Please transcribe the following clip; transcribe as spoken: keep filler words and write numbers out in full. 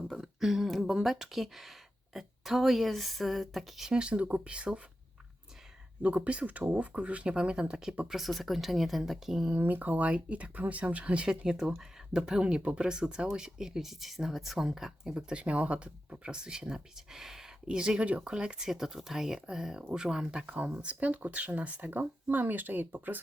Bombeczki. To jest z takich śmiesznych długopisów. Długopisów czy ołówków, już nie pamiętam, takie po prostu zakończenie, ten taki Mikołaj i tak pomyślałam, że on świetnie tu dopełni po prostu całość. Jak widzicie, jest nawet słomka, jakby ktoś miał ochotę po prostu się napić. Jeżeli chodzi o kolekcję, to tutaj y, użyłam taką z piątku trzynastego. Mam jeszcze jej po prostu.